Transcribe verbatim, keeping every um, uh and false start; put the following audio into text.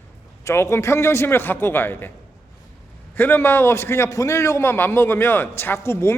조금 평정심을 갖고 가야 돼. 그런 마음 없이 그냥 보내려고만 맘먹으면 자꾸 몸.